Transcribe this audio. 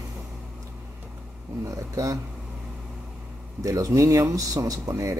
Una de acá. De los Minions. Vamos a poner